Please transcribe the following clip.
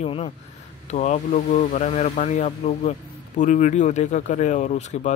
हो ना, तो आप लोग बराए मेहरबानी आप लोग पूरी वीडियो देखा करें और उसके बाद।